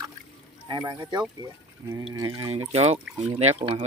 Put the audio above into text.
Hai ba cái chốt vậy. Hai cái chốt, như tép không.